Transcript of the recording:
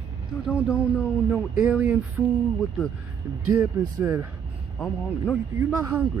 Don't know no alien food with the dip and said, I'm hungry. No, you're not hungry.